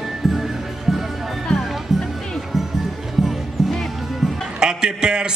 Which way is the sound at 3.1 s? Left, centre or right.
Centre.